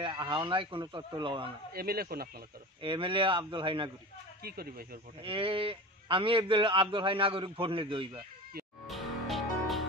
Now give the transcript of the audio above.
অহাও নাই, কোনো তথ্য লোৱা নাই। MLA কোন আপোনালোকৰ? MLA Abdul হাই নাগৰিক। কি কৰিব এইবাৰ ভোট? এই আমি আব্দুল হাই নাগৰিক ভোট নিদিওঁ এইবাৰ।